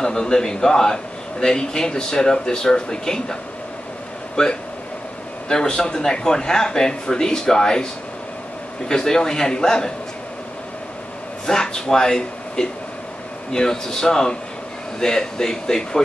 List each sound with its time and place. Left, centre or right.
0.0 s a man's voice: centre
4.4 s a man's voice: centre
11.4 s a man's voice: centre